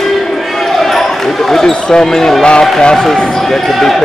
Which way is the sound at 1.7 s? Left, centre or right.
Centre.